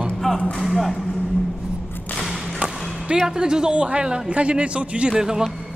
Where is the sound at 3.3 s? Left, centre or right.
Centre.